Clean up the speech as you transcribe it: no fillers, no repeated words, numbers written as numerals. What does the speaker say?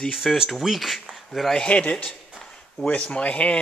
The first week that I had it with my